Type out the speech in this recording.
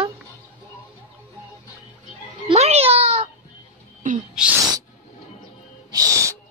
Mario! Shh! Shh!